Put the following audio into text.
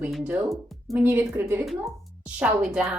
Window? Мені відкрити вікно? Shall we dance?